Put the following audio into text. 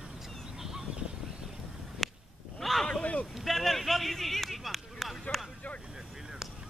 No! There, easy, easy. Good one, good one, good one.